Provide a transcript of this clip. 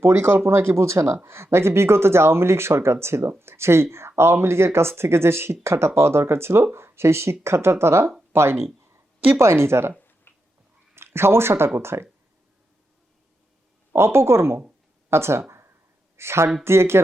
পরিকল্পনা কি বুঝে না? নাকি বিগত যে আওয়ামী লীগ সরকার ছিল, সেই আওয়ামী লীগের কাছ থেকে যে শিক্ষাটা পাওয়া দরকার ছিল সেই শিক্ষাটা তারা পায়নি? কি পায়নি তারা? সমস্যাটা কোথায়? অপকর্ম। আচ্ছা, শাক দিয়ে কি আর